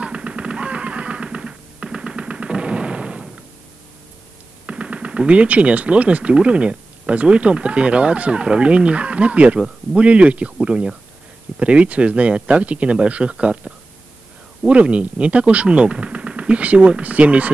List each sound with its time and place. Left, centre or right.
0.0 s machine gun: right
4.6 s speech: right
14.7 s speech: right